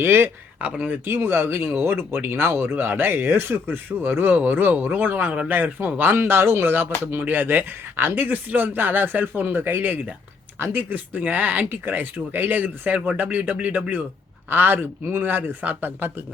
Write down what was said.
அப்புறம் இந்த திமுகவுக்கு நீங்கள் ஓட்டு போட்டிங்கன்னா ஒரு வேளை இயேசு கிறிஸ்து வருவான்றாங்க. 2000 வருஷம் வந்தாலும் உங்களை காப்பாற்ற முடியாது. அந்த கிறிஸ்துல வந்து தான், அதான் செல்ஃபோன் உங்கள் கையிலே இருக்குதா. அந்த கிறிஸ்துங்க, ஆன்டி கிரைஸ்ட் உங்கள் கையிலே இருக்குது செல்ஃபோன். WWW 636 சாத்தான் பார்த்துக்குங்க.